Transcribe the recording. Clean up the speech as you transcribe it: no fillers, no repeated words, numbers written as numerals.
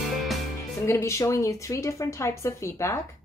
So I'm going to be showing you three different types of feedback.